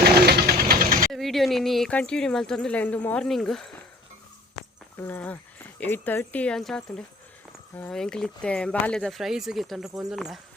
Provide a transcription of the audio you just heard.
Video ನೀನಿ continue ಮಲ್ತೊಂದಿಲ್ಲ. ಇಂದು morning 8:30 ಅಂಚ ಆತುಂಡು. ಎಂಕಲಿತ್ತೆ ಬಾಲ್ಯದ ಫ್ರೈಸ್ಗೆ ತೊಂದ್ರೆ ಪೋಂದುಲ್ಲ.